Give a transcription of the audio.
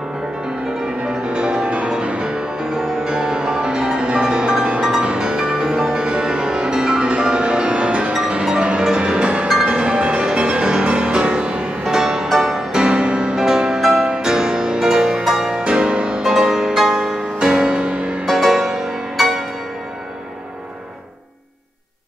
(no speech)